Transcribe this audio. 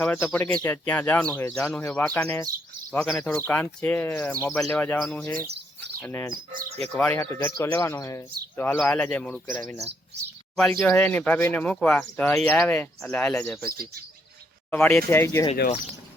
ખબર તો પડી ગઈ છે ક્યાં જવાનું છે. જવાનું છે વાંકાને. વાંકાને થોડું કામ છે, મોબાઈલ લેવા જવાનું છે અને એક વાડી હાટું ઝટકો લેવાનો છે. તો હાલો, હાલે જાય મોડું કર્યા વિના. ગોપાલ ગયો છે એની ભાભીને મૂકવા, તો અહીં આવે એટલે હાલે જાય. પછી વાડીએથી આવી ગયો છે, જુઓ.